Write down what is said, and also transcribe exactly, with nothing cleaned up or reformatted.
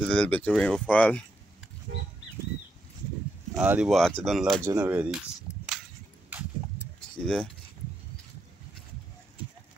A little bit of rainfall. All the water done lodging already. See there?